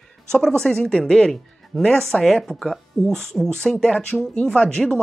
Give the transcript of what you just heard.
Só para vocês entenderem, nessa época os Sem Terra tinham invadido uma